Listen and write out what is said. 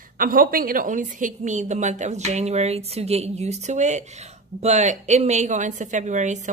I'm hoping it'll only take me the month of January to get used to it, but it may go into February, so